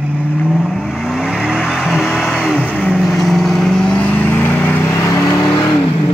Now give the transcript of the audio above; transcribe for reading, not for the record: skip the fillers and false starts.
(no speech)